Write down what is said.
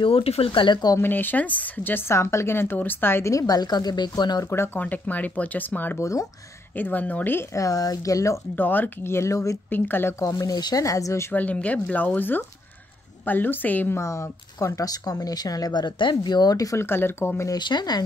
Beautiful colour combinations. Just ಸ್ಯಾಂಪಲ್ಗೆ ನಾನು ತೋರಿಸ್ತಾ ಇದ್ದೀನಿ. ಬಲ್ಕಾಗೆ ಬೇಕು ಅನ್ನೋರು ಕೂಡ ಕಾಂಟ್ಯಾಕ್ಟ್ ಮಾಡಿ ಪರ್ಚೇಸ್ ಮಾಡ್ಬೋದು. ಇದು ಒಂದು ನೋಡಿ, yellow, dark yellow with pink colour combination. As usual ನಿಮಗೆ ಬ್ಲೌಸು, ಪಲ್ಲು ಸೇಮ್ ಕಾಂಟ್ರಾಸ್ಟ್ ಕಾಂಬಿನೇಷನಲ್ಲೇ ಬರುತ್ತೆ. Beautiful colour combination and.